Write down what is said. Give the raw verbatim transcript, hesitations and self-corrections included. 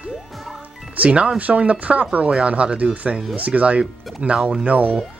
See, now I'm showing the proper way on how to do things, because I now know.